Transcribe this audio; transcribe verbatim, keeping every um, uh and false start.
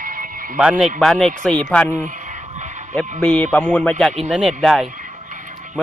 บานเน็กบานเน็กสี่พัน FB ประมูลมาจากอินเทอร์เน็ตได้